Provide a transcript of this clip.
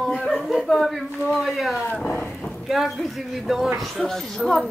Ljubavi moja, kako si mi došla? Što si zgodna?